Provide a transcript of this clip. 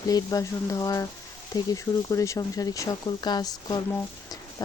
Plate বাসন ধোয়া থেকে শুরু করে সাংসারিক সকল কাজকর্ম।